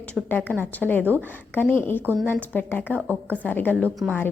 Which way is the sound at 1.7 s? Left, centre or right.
Left.